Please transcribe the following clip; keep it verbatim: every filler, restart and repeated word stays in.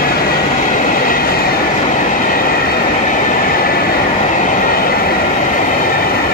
(no speech)